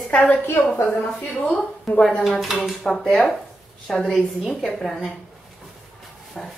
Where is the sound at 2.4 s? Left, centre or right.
Centre.